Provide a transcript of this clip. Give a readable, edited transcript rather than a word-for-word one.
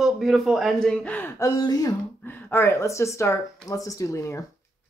Beautiful ending. A Leo. All right, let's just start. Let's just do linear.